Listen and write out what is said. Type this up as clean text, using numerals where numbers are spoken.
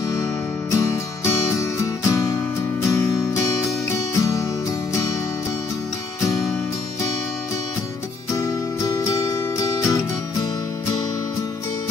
(no speech)